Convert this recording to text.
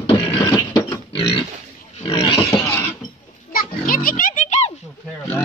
Ikit, ikit, ikit. She'll tear that.